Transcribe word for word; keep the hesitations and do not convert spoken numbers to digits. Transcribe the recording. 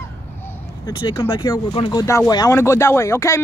Until they come back here, we're gonna go that way. I wanna go that way, okay?